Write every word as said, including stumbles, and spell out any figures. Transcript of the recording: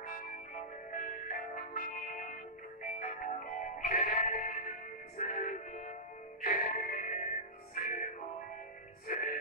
כן זהו, כן זהו.